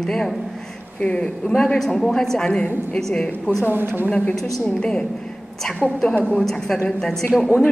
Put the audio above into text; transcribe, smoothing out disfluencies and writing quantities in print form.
그 음악을 전공하지 않은 이제 보성 전문학교 출신인데 작곡도 하고 작사도 했다. 지금 오늘.